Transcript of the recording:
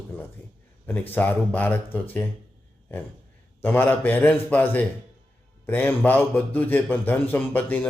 નથી, અને એક સારું બાળક તો છે. એમ તમારા પેરેન્ટ્સ પાસે પ્રેમ ભાવ બધું છે, પણ ધન સંપત્તિ.